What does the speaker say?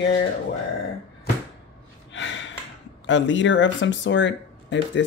Or a leader of some sort, if this